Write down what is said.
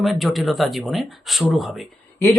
জটিলতা জীবনে শুরু হবে। এই।